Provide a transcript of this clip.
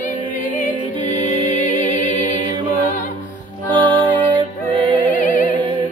Redeemer, I pray.